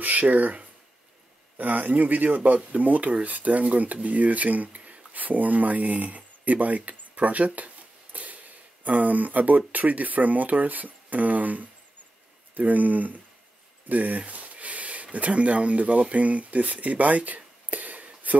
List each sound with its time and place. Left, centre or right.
0.0 s speech: right
13.8 s a sound: right
15.1 s speech: right